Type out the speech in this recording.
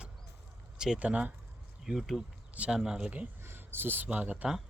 ಚೇತನ YouTube ಚಾನಲ್ಗೆ ಸುಸ್ವಾಗತ.